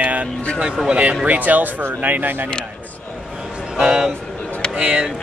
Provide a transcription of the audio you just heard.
And Retailing for what? It retails for $99.99. And